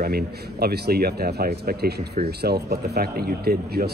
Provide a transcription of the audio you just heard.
I mean, obviously you have to have high expectations for yourself, but the fact that you did just